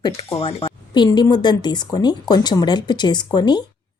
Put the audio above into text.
పెట్టుకోవాలి. పిండి ముద్దను తీసుకొని కొంచెం వెడల్పు చేసుకొని.